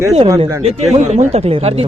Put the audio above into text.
ಮುಲ್ತಕ್ಲೇರು.